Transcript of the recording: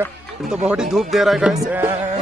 तो बहुत ही धूप दे रहा है गाइस।